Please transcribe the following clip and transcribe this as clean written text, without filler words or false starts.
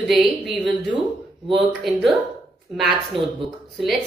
Today we will do work in the maths notebook. So let's